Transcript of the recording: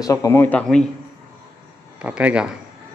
Só com a mão e tá ruim pra pegar.